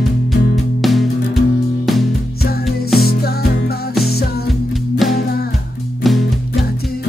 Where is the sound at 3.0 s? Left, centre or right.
Left.